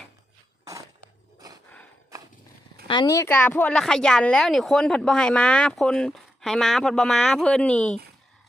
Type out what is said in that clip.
อันนี้กะพวกละขยันแล้วนี่ คนผัดบ่ให้มา คนให้มาผัดบ่มาเพิ่นนี่